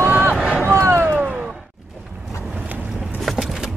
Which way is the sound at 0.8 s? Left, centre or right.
Right.